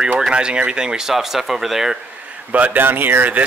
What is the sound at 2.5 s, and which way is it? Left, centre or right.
Speech, right.